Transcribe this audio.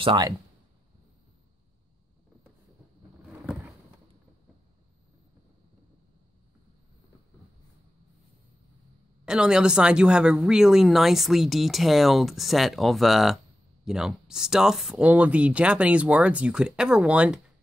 Side. And on the other side, you have a really nicely detailed set of, you know, stuff, all of the Japanese words you could ever want.